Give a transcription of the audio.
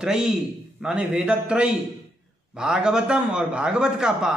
त्रयी माने वेदत्रयी, भागवतम और भागवत का पाठ।